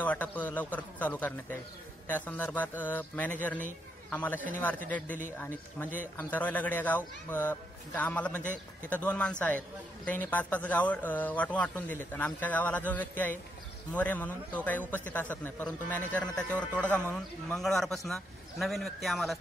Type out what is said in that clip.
वाटप लवकर चालू करण्यात यावे. त्या संदर्भात मॅनेजरनी आम्हाला शनिवारची डेट दिली आणि म्हणजे आमचा रोहिलागड या गाव आम्हाला म्हणजे तिथं दोन माणसं आहेत, त्यांनी पाच पाच गाव वाटून वाटून दिलेत आणि आमच्या गावाला जो व्यक्ती आहे मोरे म्हणून तो काही उपस्थित असत नाही, परंतु मॅनेजरनं त्याच्यावर तोडगा म्हणून मंगळवारपासून नवीन व्यक्ती आम्हाला.